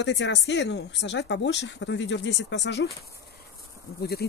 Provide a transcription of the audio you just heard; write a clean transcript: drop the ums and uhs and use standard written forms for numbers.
Вот эти ростки, ну, сажать побольше, потом ведер 10 посажу. Будет.